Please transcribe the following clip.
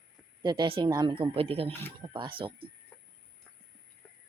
Tetesting namin kung pwede kami papasok.